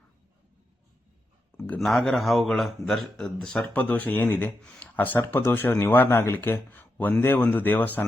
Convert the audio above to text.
ನಾಗರ ಹಾವುಗಳ ಸರ್ಪದೋಷ ಏನಿದೆ, ಆ ಸರ್ಪದೋಷ ನಿವಾರಣೆ ಆಗಲಿಕ್ಕೆ ಒಂದೇ ಒಂದು ದೇವಸ್ಥಾನ.